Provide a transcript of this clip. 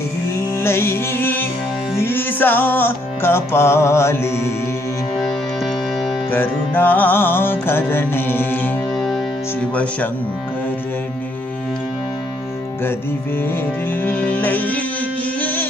இல்லை ஈசா கபாலி கருணாகரனே சிவசங்கரனே கதி வேறில்லை.